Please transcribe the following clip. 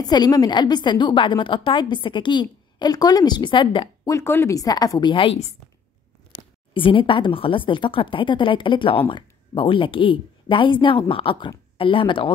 سليمة من قلب الصندوق بعد ما اتقطعت بالسكاكين. الكل مش مصدق والكل بيسقف وبيهيس. زينات بعد ما خلصت الفقرة بتاعتها طلعت قالت لعمر بقول لك إيه، ده عايزني اقعد مع أكرم. قال لها ما تقعدي.